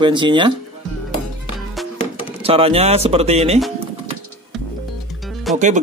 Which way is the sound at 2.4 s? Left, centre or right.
Centre.